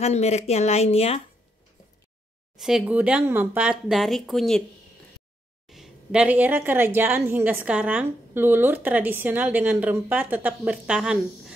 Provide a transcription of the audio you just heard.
Merek yang lain ya. Segudang manfaat dari kunyit. Dari era kerajaan hingga sekarang, lulur tradisional dengan rempah tetap bertahan.